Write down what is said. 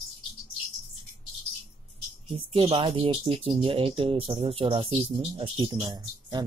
इसके बाद ये Pitt's India act 1784 इसमें अस्तित्व में आया, है ना।